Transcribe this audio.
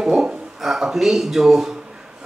को अपनी जो